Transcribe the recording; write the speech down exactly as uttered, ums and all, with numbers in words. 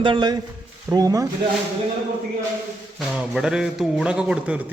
എന്താ ഉള്ളത്? റൂമാ? ആ, ഇവിടെ ഒരു തൂണൊക്കെ കൊടുത്ത് നിർത്തി.